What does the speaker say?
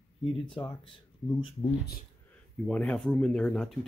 Heated socks, loose boots. You want to have room in there, not too